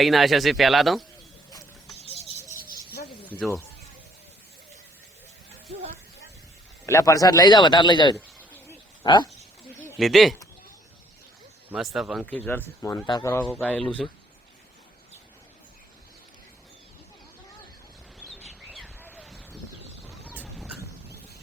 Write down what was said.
નાખ્યા છે પહેલા તો. જો, એટલે પ્રસાદ લઈ જાઓ, વધારે લઈ જાવ. હા, લીધી. મસ્ત પંખી ઘર છે, મોનતા કરવા કોક આવેલું છે.